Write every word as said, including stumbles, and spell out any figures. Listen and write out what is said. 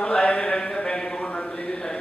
I am having a bank account, मैं।